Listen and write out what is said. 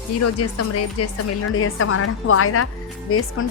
ఈ రోజు చేస్తాం, రేపు చేస్తాం, ఎల్లుండి చేస్తాం అనడం వాయిదా వేసుకుంటూ.